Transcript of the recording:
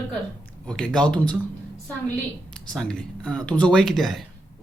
Okay, गाव तुमचं? सांगली. सांगली. तुमचं वय किती आहे?